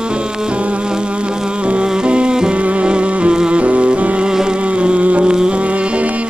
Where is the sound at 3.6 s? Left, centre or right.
Right.